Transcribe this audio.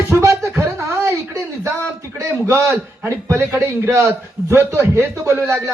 शुभाचं खरं ना, इकडे निजाम, तिकडे मुघल आणि पलीकडे इंग्रज, जो तो हेच बोलू लागला.